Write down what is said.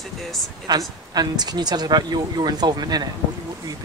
It is. And can you tell us about your involvement in it? What you've